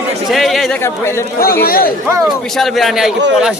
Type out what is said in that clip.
সেই এই দেখা স্পেশাল বিরিয়ানি আর কি, পলাশ।